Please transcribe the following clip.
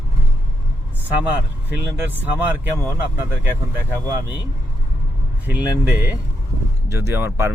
Summer, ফিনল্যান্ডের summer কেমন আপনাদেরকে এখন দেখাবো আমি। ফিনল্যান্ডে যদি আমার।